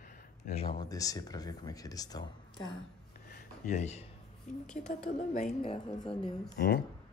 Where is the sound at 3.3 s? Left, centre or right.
Left.